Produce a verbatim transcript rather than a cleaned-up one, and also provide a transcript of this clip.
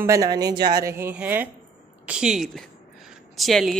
बनाने जा रहे हैं खीर। चलिए।